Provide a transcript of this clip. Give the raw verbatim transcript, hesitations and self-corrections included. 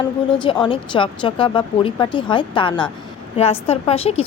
গুলো যে অনেক চকচকা বা পরিপাটি হয় তা না। রাস্তার পাশে কিছু।